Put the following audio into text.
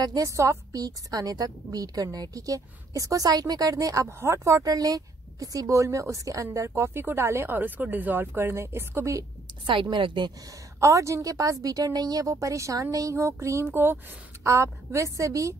रख दें, soft peaks आने तक बीट करना है, ठीक है। इसको साइड में कर दें। अब हॉट वाटर लें किसी बोल में, उसके अंदर कॉफ़ी को डालें और उसको डिसॉल्व कर दें, इसको भी साइड में रख दें। और जिनके पास बीटर नहीं है वो परेशान नहीं हो, क्रीम को आप विस्क से भी।